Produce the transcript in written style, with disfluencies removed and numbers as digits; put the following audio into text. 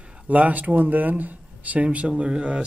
Last one then, same similar